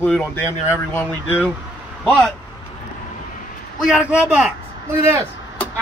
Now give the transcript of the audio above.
Include on damn near every one we do. But we got a glove box. Look at this.